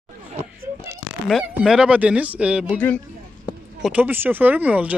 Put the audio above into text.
Merhaba Deniz. Bugün otobüs şoförü mü olacaksın?